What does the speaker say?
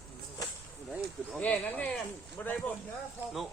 เนี่ยนั่นนี่บ่ได้บ่ โน.